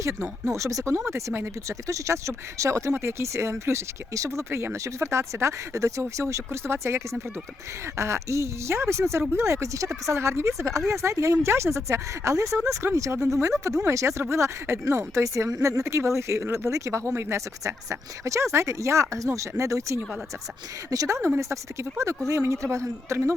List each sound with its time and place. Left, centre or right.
0.0 s a woman's voice: right
0.9 s speech: right
1.9 s a woman's voice: right
2.9 s a woman's voice: right
21.1 s a woman's voice: right